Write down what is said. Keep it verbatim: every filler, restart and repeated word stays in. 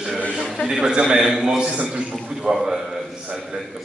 J'ai aucune idée quoi dire, mais moi aussi, ça me touche beaucoup de voir euh, une salle pleine comme